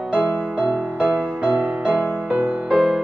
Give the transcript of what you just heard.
(no speech)